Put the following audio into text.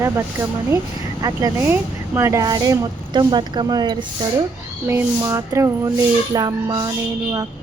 బతుకమ్మని. అట్లనే మా డాడీ మొత్తం బతుకమ్మ పేరుస్తాడు. మేము మాత్రం ఓన్లీ ఇట్లా అమ్మ, నేను, అక్క.